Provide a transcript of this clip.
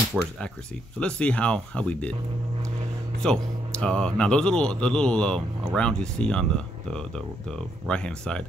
For its accuracy. So let's see how we did. So now those little rounds you see on the right hand side.